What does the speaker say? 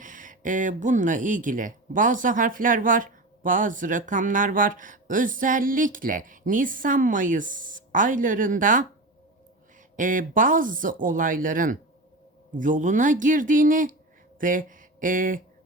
Bununla ilgili bazı harfler var, bazı rakamlar var. Özellikle Nisan-Mayıs aylarında bazı olayların yoluna girdiğini ve